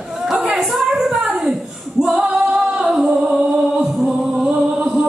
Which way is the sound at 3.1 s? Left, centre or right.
Right.